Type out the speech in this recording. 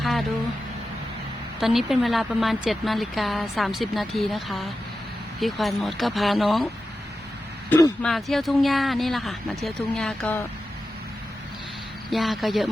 ค่ะดู ตอนนี้เป็นเวลาประมาณ7:30 นาทีนะคะ พี่ควานมดก็พาน้อง มาเที่ยวทุ่งหญ้านี่แหละค่ะ มาเที่ยวทุ่งหญ้าก็ หญ้าก็เยอะ